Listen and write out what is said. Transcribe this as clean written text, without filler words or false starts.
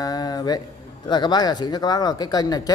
Vậy. Tức là các bác giả sử như các bác là cái kênh này chết.